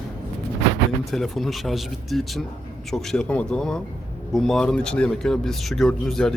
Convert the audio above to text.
Benim telefonun şarjı bittiği için çok şey yapamadım ama bu mağaranın içinde yemek yiyor. Biz şu gördüğünüz yerde.